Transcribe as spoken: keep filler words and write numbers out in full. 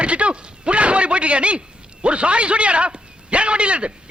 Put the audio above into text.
அடிச்சிட்டு புண்ணாக்கு மாதிரி போயிட்டு இருக்கியா நீ? ஒரு சாரி சொன்னியாடா? இறங்க வண்டியில இருந்து.